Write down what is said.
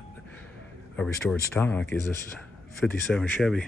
a restored stock is this 57 Chevy.